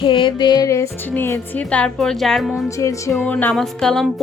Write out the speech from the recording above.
খেয়ে দিয়ে রেস্ট নিয়েছি। তারপর যার মন চেয়েছে ও নামাজ কালাম।